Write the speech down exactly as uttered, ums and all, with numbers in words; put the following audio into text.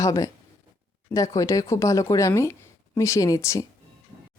হবে। দেখো, এটাকে খুব ভালো করে আমি মিশিয়ে নিচ্ছি।